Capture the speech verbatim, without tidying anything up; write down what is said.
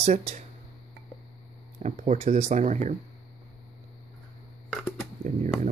And pour to this line right here. Then you're gonna